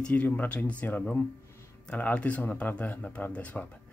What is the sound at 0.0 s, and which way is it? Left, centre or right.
Speech, left.